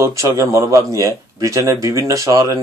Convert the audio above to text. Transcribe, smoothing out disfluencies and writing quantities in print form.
উৎসর্গের মনোভাব নিয়ে ব্রিটেনের বিভিন্ন শহরের।